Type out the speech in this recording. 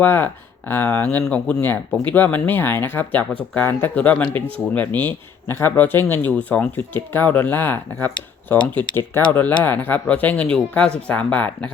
ว่า เงินของคุณเนี่ยผมคิดว่ามันไม่หายนะครับ จากประสบการณ์ถ้าเกิดว่ามันเป็นศูนย์แบบนี้นะครับ เราใช้เงินอยู่ 2.79 ดอลลาร์นะครับ 2.79 ดอลลาร์นะครับ เราใช้เงินอยู่ 93 บาทนะครับ